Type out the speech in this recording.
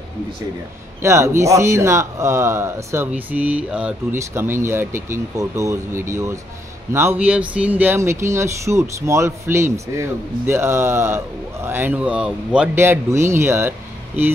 In this area. You Yeah, we see watch that. Now, sir, we see tourists coming here, taking photos, videos. Now we have seen they are making a shoot, small films. And what they are doing here is.